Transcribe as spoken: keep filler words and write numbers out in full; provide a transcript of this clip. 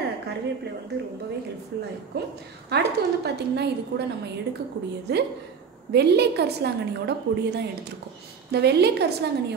கருவேப்பிலை வந்து ரொம்பவே ஹெல்ப்ஃபுல்லாக இருக்கும். அடுத்து வந்து பார்த்திங்கன்னா இது கூட நம்ம எடுக்கக்கூடியது வெள்ளை கரிசலாங்கண்ணியோட பொடியை தான் எடுத்திருக்கோம். இந்த வெள்ளை கரிசலாங்கண்ணியை